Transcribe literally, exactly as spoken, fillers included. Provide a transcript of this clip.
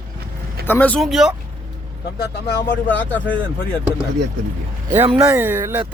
તમે શું કયો? તમતાર તમે અમારી પર આચારસંહિતાની ફરિયાદ કરી નાખી. ફરિયાદ કરી દો. એમ નહીં, એટલે.